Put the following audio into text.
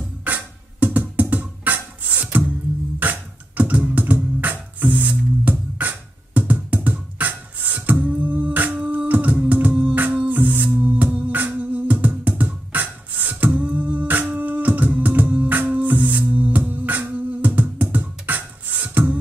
(no speech)